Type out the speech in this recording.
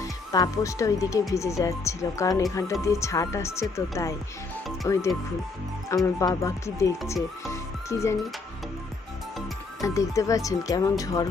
পাপোশটা ওইদিকে ভিজে যাচ্ছিলো, কারণ এখানটা দিয়ে ছাট আসছে তো তাই। ওই দেখুন আমার বাবা কি দেখছে কি জানি। আর দেখতে পাচ্ছেন কেমন ঝড়।